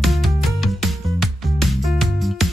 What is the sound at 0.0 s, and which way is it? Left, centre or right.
Music, centre.